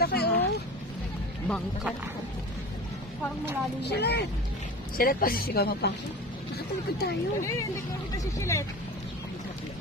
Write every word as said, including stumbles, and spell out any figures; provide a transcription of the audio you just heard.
Bangka. Parang malalim na. Silet! Silet, pasisigaw mo pa ako. Nakatalikod tayo. Eh, hindi ko kita si Silet.